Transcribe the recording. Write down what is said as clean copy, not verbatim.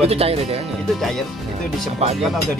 Itu cair ya? Itu cair, itu disemprotkan atau.